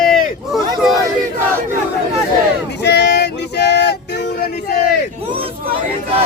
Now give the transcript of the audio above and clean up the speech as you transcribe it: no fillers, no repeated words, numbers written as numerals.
निषेध, निषेध, तीव्र निषेध.